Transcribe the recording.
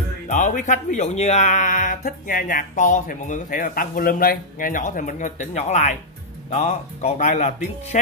Đó, quý khách ví dụ như thích nghe nhạc to thì mọi người có thể là tăng volume lên, nghe nhỏ thì mình chỉnh nhỏ lại. Đó, còn đây là tiếng.